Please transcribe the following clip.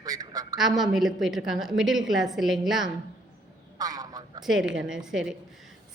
போயிட்டுருக்காங்க. அம்மா மில்லுக்கு போயிட்டுருக்காங்க. மிடில் கிளாஸ் இல்லைங்களா? ஆமாம், ஆமாங்கக்கா. சரி கண்ணு, சரி.